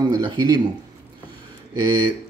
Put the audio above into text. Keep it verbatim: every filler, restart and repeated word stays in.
El ají limo. Eh,